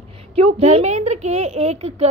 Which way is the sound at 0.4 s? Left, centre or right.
Right.